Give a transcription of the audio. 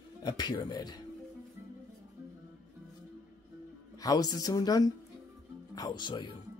A pyramid. How is this one done? I'll show you.